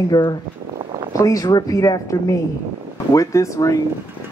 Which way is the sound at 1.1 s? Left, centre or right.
Left.